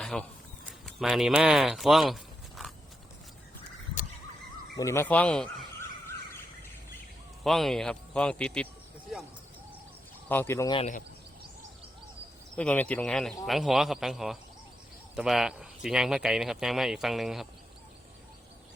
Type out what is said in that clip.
เอา มานี่มาคล้อง มันนี่มาคล้อง คล้องนี่ครับคล้องติด คล้องติดโรงงานนะครับ เฮ้ยมันเป็นติดโรงงานเลยหลังหอครับหลังหอ แต่ว่าสียางมาไกลนะครับยางมาอีกฝั่งหนึ่งครับ